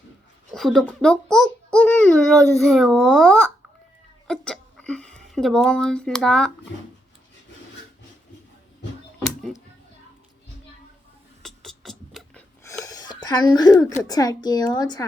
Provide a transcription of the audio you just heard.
구독도 꾹꾹 눌러주세요. 으짜. 이제 먹어보겠습니다. 다른 걸로 교체할게요. 자.